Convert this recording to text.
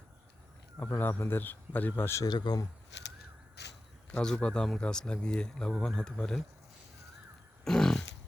আপনারা আপনাদের বাড়ির পাশে এরকম কাজু বাদাম গাছ লাগিয়ে লাভবান হতে পারেন।